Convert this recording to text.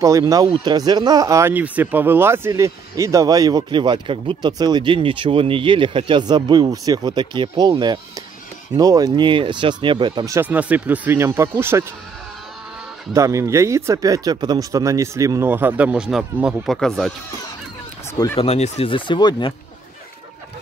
Им на утро зерна, а они все повылазили и давай его клевать. Как будто целый день ничего не ели, хотя зобы у всех вот такие полные. Но сейчас не об этом. Сейчас насыплю свиньям покушать. Дам им яиц опять, потому что нанесли много. Да, могу показать, сколько нанесли за сегодня.